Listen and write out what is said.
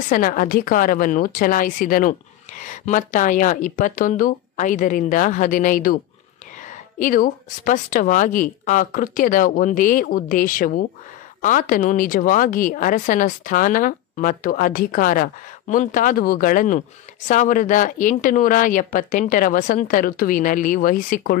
ಅರಸನ ಅಧಿಕಾರವನ್ನು ಚಲಾಯಿಸಿದನು. ಮತ್ತಾಯ 21:5-15. ಇದು ಸ್ಪಷ್ಟವಾಗಿ ಆ ಕೃತ್ಯದ ಒಂದೇ ಉದ್ದೇಶವು ಆತನು ನಿಜವಾಗಿ ಅರಸನ ಸ್ಥಾನ ಮತ್ತು ಅಧಿಕಾರ ಮುಂತಾದವುಗಳನ್ನು 1878ರ ವಸಂತ ಋತುವಿನಲ್ಲಿ ವಹಿಸಿಕೊಳ್ಳ.